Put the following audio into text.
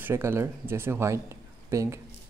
दूसरे कलर जैसे white, pink.